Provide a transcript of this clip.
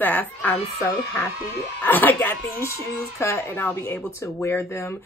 I'm so happy I got these shoes cut and I'll be able to wear them.